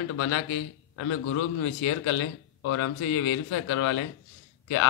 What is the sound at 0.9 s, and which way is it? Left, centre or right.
A man's voice, left.